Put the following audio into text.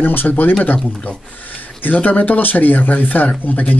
Tenemos el polímetro a punto. El otro método sería realizar un pequeño